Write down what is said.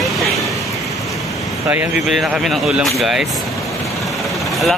So ayan, bibili na kami ng ulam, guys. Alam.